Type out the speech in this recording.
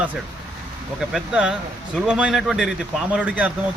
రాశాడు. ఒక పెద్ద సులభమైనటువంటి రీతి, పామరుడికి అర్థమవుతుంది.